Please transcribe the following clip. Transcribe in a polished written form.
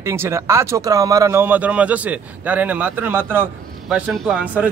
છે ને આ છોકરા અમારા નવમા ધોરણમાં જશે ત્યારે એને માત્ર ને માત્ર question to answer.